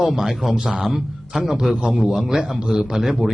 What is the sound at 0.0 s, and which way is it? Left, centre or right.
A man's voice, centre.